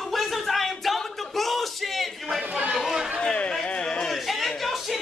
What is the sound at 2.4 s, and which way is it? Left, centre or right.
Chatter, right.